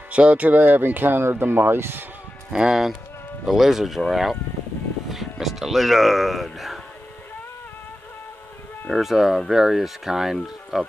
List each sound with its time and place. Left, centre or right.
0.1 s speech: right
2.5 s speech: centre
8.9 s speech: centre